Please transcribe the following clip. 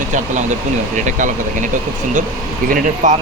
চারতলা আমাদের পূর্ণিমা। এটা কালারটা দেখেন, এটা খুব সুন্দর। ইভেন এটার পার।